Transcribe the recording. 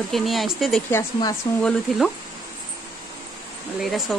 କେ ନି ଆସିତେ, ଦେଖି ଆସ୍ମୁ ଆସ୍ମୁ ବୋଲୁଥିଲୁ। ବୋଲେ ଏଇଟା ସବୁ।